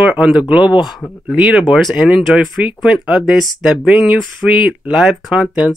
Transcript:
On the global leaderboards and enjoy frequent updates that bring you free live content.